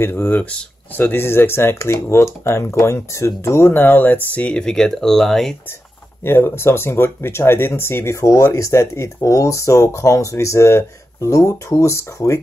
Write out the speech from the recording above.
It works. So this is exactly what I'm going to do now. Let's see if we get a light. Yeah, something which I didn't see before is that it also comes with a Bluetooth quick.